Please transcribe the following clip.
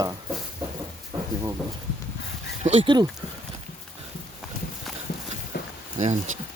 Nyog. Uy, kilo. Ayan.